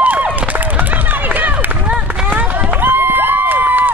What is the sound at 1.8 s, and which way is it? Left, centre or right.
Run, right.